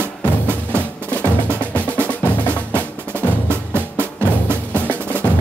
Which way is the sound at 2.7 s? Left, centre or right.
Right.